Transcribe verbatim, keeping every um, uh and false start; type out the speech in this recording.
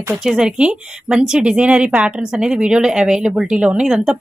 వచ్చేసరికి మంచి designery patterns అనేది వీడియోలో అవైలబిలిటీలో ఉన్నాయి. ఇదంతా.